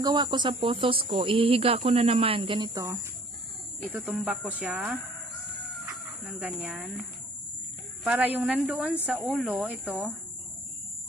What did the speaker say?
Gawa ko sa pothos ko, ihihiga ko na naman, ganito. Itutumba ko siya ng ganyan. Para yung nandoon sa ulo, ito,